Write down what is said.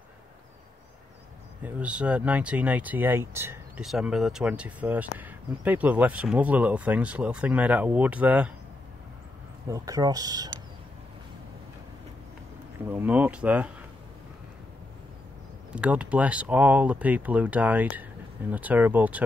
It was 1988, December the 21st. And people have left some lovely little things. Little thing made out of wood there. Little cross. Little note there. God bless all the people who died in the terrible,